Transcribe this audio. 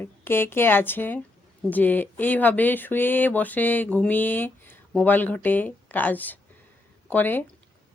কে কে আছে যে এইভাবে শুয়ে বসে ঘুমিয়ে মোবাইল ঘটে কাজ করে?